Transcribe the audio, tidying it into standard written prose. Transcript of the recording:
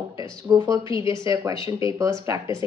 Test. Go for previous year question papers, practice.